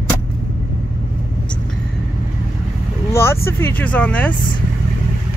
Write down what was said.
Lots of features on this.